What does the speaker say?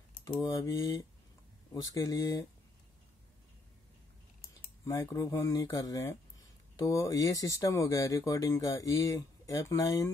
तो अभी उसके लिए माइक्रोफोन नहीं कर रहे हैं। तो ये सिस्टम हो गया रिकॉर्डिंग का। ये F9।